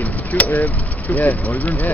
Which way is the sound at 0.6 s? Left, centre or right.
Left.